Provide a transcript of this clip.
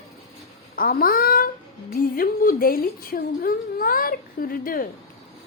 Ama bizim bu deli çılgınlar kırdı.